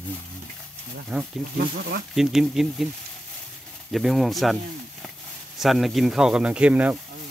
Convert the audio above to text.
เอากิน กิน กิน กิน กิน กิน อย่าไปห่วงสัน สันนะกินข้าวกับหนังเข้มแล้ว